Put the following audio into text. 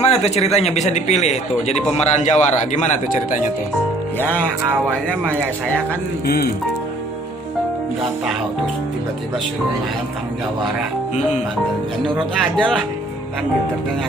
Gimana tuh ceritanya bisa dipilih tuh jadi pemeran Jawara? Gimana tuh ceritanya tuh? Ya awalnya mah ya saya kan nggak tahu, terus tiba-tiba suruh main Kang Jawara. Ya nurut aja lah kan gitu.